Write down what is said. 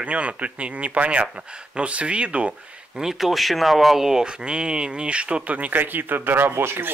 Тут непонятно. Но с виду ни толщина валов, ни что-то, ни какие-то доработки.